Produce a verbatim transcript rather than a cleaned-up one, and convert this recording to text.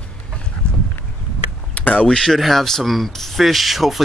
Uh, we should have some fish, hopefully.